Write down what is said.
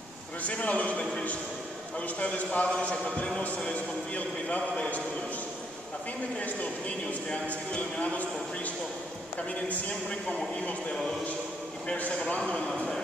Reciben la luz de Cristo. A ustedes, padres y padrinos, se les confía el cuidado de esta luz, a fin de que estos niños que han sido iluminados por Cristo caminen siempre como hijos de la luz y perseverando en la fe.